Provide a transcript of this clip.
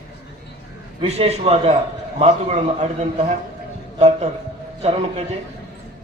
ವಿಶೇಷವಾದ ಮಾತುಗಳನ್ನು ಆಡಿದಂತಹ ಡಾಕ್ಟರ್ ಚರಣ್ ಕಜೆ.